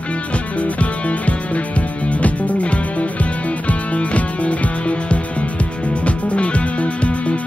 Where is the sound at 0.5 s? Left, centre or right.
Left.